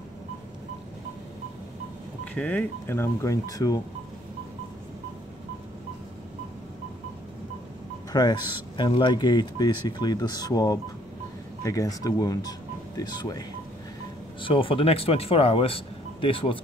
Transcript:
Okay, and I'm going to press and ligate basically the swab against the wound this way. So for the next 24 hours, this was